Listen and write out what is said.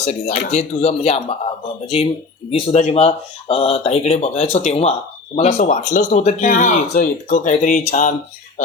आणि ते तुझं म्हणजे म्हणजे मी सुद्धा जेव्हा ताईकडे बघायचो तेव्हा मला असं वाटलंच नव्हतं की हिचं इतकं काहीतरी छान.